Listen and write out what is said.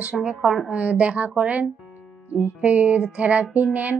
সঙ্গে দেখা করেন, থেরাপি নেন।